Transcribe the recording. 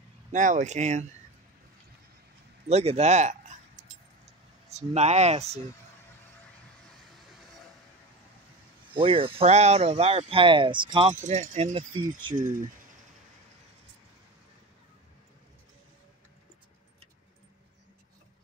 Now we can. Look at that. It's massive. We are proud of our past, confident in the future.